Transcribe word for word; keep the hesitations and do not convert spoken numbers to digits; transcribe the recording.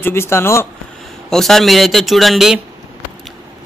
చూపిస్తాను, ఒకసారి మీరైతే చూడండి.